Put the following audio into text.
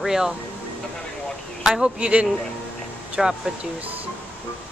Real. I hope you didn't drop a deuce.